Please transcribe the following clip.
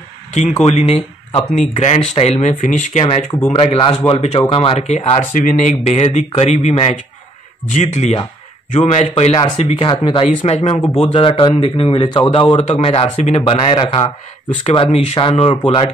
King Kohli ने अपनी grand style में फिनिश किया मैच को। बुमराह के लास्ट बॉल पे चौका मार के आरसीबी ने एक बेहद ही करीबी मैच जीत लिया। जो मैच पहले आरसीबी के हाथ में था, इस मैच में हमको बहुत ज़्यादा टर्न देखने को मिले। 14 ओवर तक मैच आरसीबी ने बनाए रखा। उसके बाद में ईशान और पोलार्ड।